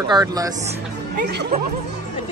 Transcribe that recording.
Regardless.